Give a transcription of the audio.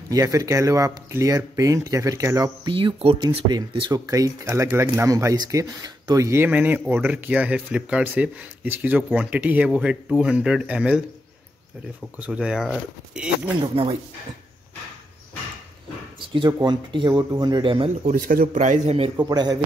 या फिर कह लो आप क्लियर पेंट, या फिर कह लो आप PU coating spray. तो इसको कई अलग अलग नाम है भाई इसके। तो ये मैंने ऑर्डर किया है फ्लिपकार्ट से। इसकी जो क्वांटिटी है वो है 200 ml। अरे फोकस हो जाए यार, एक मिनट रुकना भाई। इसकी जो क्वांटिटी है वो 200 ml और इसका जो प्राइस है मेरे को पड़ा है।